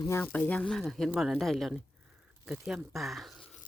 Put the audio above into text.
ย่างไปย่างมาก็เห็นบ่ละได้แล้วนี่ กระเทียมป่า